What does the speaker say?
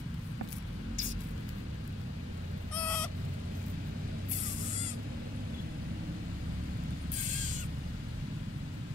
(no speech)